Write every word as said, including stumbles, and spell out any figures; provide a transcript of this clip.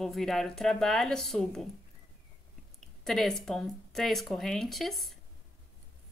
Vou virar o trabalho, subo três pontos, três correntes.